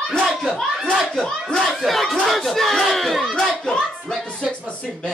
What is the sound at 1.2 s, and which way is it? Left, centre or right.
Speech, centre.